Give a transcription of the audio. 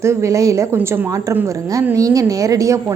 விலையில் கொஞ்சம் மாற்றம் வருங்க. நீங்கள் நேரடியாக.